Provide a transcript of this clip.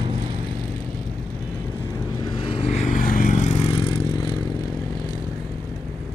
(no speech)